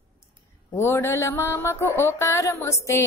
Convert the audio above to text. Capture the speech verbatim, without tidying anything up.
ఓడల మామకు ఓకారమొస్తే.